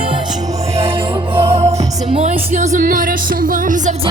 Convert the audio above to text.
Очі моя любов. За мої сльози моря шум вам завдячую.